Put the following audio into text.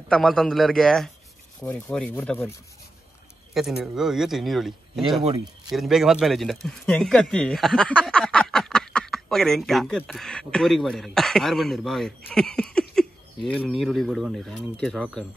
ಮಲ್ತಂದುಲರ್ಗೆ ಕೋರಿ ಕೋರಿ ಊರ್ತ ಕೋರಿ. ಏತಿ ನೀರುಳ್ಳಿ? ನೀರು ಬೋಡಿ. ಇರಂಜಿ ಬೇಗ ಮತ್ ಮೇಲೆ ಜಿಂಡ. ಎಂಕತ್ತಿ? ಹೋಗ್ರೆ ಎಂಕ. ಎಂಕತ್ತಿ ಕೋರಿಗೆ ಬಾಡಿರ ಆರು ಬಂದಿರು ಬಾವೇರು ಏಳು ನೀರುಳ್ಳಿ ಬಡ್ಕೊಂಡಿರ ನಿಂಕೆ ಸಾಕನ್ನು.